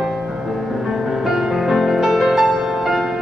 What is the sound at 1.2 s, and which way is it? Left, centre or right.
Music, centre.